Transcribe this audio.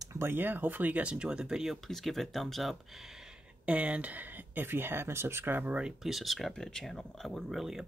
But yeah, hopefully you guys enjoyed the video. Please give it a thumbs up. And if you haven't subscribed already, please subscribe to the channel. I would really